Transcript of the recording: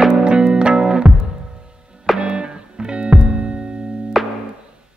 (no speech)